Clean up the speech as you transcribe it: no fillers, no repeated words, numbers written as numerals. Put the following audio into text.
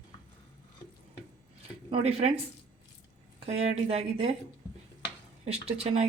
ನೋಡಿ ಫ್ರೆಂಡ್ಸ್, ಕೈ ಆಡಿದಾಗಿದೆ, ಎಷ್ಟು ಚೆನ್ನಾಗಿ.